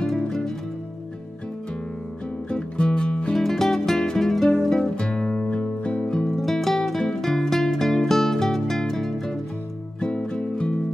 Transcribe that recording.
(no speech)